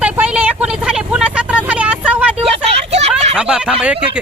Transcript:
पहिले 19 झाले, पुन्हा 17 झाले, आज सहावा दिवस आहे. थांबा थांबा, एक एक.